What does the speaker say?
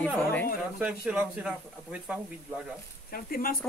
Né? Só você lá, você já aproveita e faz um vídeo lá já. Ela tem mais.